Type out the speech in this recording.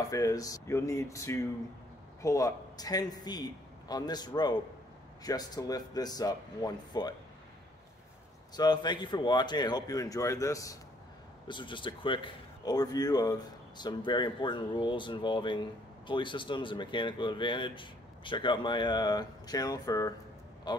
Is you'll need to pull up 10 feet on this rope just to lift this up 1 foot. So thank you for watching. I hope you enjoyed this. This was just a quick overview of some very important rules involving pulley systems and mechanical advantage. Check out my channel for all